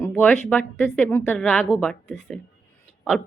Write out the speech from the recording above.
বয়স বাড়তেছে এবং তার রাগও বাড়তেছে। অল্প।